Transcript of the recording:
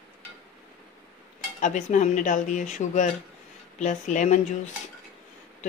अब इसमें हमने डाल दिया sugar plus lemon juice. तो।